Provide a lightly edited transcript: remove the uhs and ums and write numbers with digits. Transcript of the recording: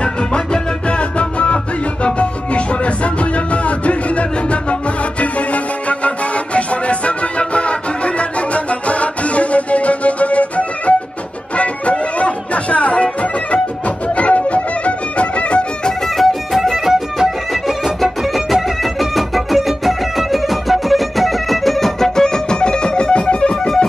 Yanıma gelende damak yıdım. İş var esen duyarlar, türkülerimden anlar, türkülerimden anlar. İş var esen duyarlar, türkülerimden anlar, türkülerimden anlar. Oh yaşa!